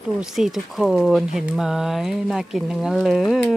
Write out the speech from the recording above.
ดูสิทุกคนเห็นไหมน่ากินทั้งนั้นเล